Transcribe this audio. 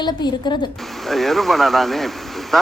கிளப்பி இருக்கிறது. எருமடா நானே.